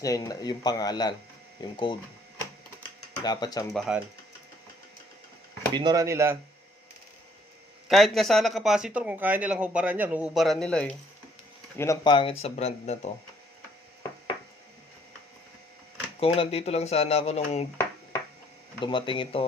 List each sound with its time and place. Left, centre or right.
0.0 s speech: centre
3.2 s speech: centre
3.7 s speech: centre
5.7 s speech: centre
7.9 s speech: centre
11.8 s speech: centre
16.2 s speech: left
18.8 s speech: centre